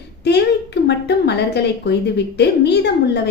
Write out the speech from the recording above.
தேவைக்கு மட்டும் மலர்களை கொய்துவிட்டு மீதமுள்ளவை.